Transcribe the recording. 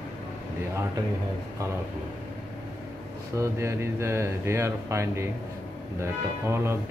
The artery has color flow. So there is a rare finding that all of